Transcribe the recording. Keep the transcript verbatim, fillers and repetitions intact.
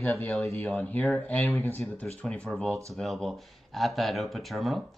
We have the L E D on here, and we can see that there's twenty-four volts available at that output terminal.